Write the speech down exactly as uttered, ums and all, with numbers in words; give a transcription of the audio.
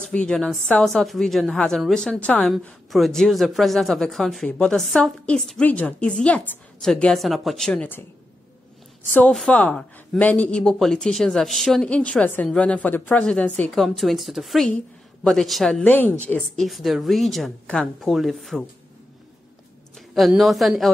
Region and South-South region has in recent time produced the president of the country, but the Southeast region is yet to get an opportunity. So far, many Igbo politicians have shown interest in running for the presidency come twenty twenty-three, but the challenge is if the region can pull it through. A northern